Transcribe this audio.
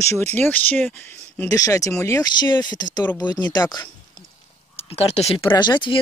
Окучивать легче, дышать ему легче, фитофтора будет не так картофель поражать.